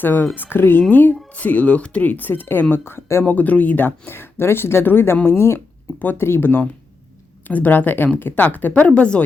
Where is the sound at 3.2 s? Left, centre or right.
Centre.